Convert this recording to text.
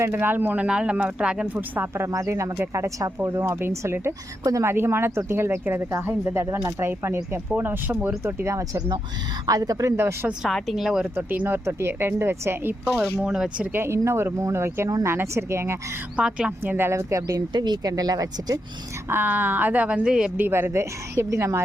2 நாள் 3 நாள் நம்ம ட்ராகன் ஃப்ரூட் சாப்பிட்ற மாதிரி நமக்கு கிடச்சா போதும் அப்படின்னு சொல்லிட்டு கொஞ்சம் அதிகமான தொட்டிகள் வைக்கிறதுக்காக இந்த தடவை நான் ட்ரை பண்ணியிருக்கேன். போன வருஷம் ஒரு தொட்டி தான் வச்சுருந்தோம். அதுக்கப்புறம் இந்த வருஷம் ஸ்டார்டிங்கில் ஒரு தொட்டி, இன்னொரு தொட்டி 2 வச்சேன். இப்போ ஒரு 3 வச்சுருக்கேன். இன்னும் ஒரு 3 வைக்கணும்னு நினச்சிருக்கேங்க. பார்க்கலாம் எந்த அளவுக்கு அப்படின்ட்டு வீக்கெண்டில் வச்சுட்டு அதை வந்து எப்படி வருது, எப்படி நம்ம.